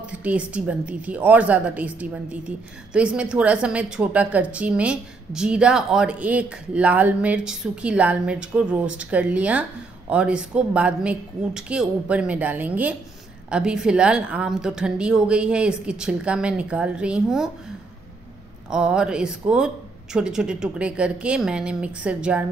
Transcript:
Tasty बनती थी और ज़्यादा टेस्टी बनती थी। तो इसमें थोड़ा सा मैं छोटा करची में जीरा और एक लाल मिर्च, सूखी लाल मिर्च को रोस्ट कर लिया और इसको बाद में कूट के ऊपर में डालेंगे। अभी फ़िलहाल आम तो ठंडी हो गई है, इसकी छिलका मैं निकाल रही हूँ और इसको छोटे छोटे टुकड़े करके मैंने मिक्सर जार।